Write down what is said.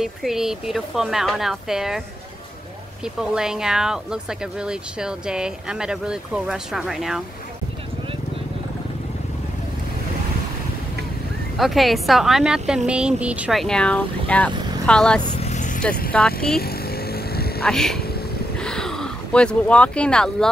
Pretty beautiful mountain out there. People laying out. Looks like a really chill day. I'm at a really cool restaurant right now. Okay, so I'm at the main beach right now at Kalasataki. I was walking that